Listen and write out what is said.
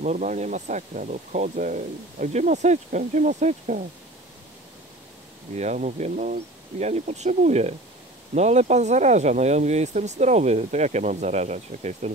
Normalnie masakra, no wchodzę, a gdzie maseczka, gdzie maseczka? Ja mówię, no ja nie potrzebuję. No ale pan zaraża, no ja mówię, jestem zdrowy, to jak ja mam zarażać, jak ja jestem